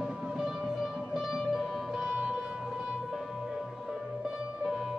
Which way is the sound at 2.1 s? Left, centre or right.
Right.